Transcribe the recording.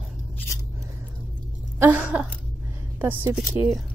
That's super cute.